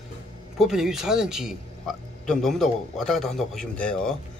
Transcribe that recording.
보편이 24cm 좀 넘는다고 왔다 갔다 한다고 보시면 돼요.